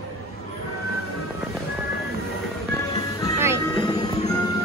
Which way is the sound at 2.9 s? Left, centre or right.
Centre.